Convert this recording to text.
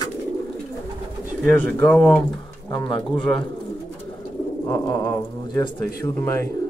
Świeży gołąb tam na górze. O, w 27.